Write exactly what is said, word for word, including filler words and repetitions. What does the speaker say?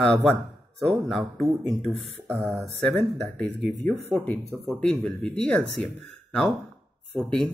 Uh, one. So now two into uh, seven, that is give you fourteen. So fourteen will be the L C M. Now fourteen.